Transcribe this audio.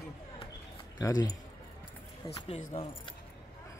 Daddy. This place down.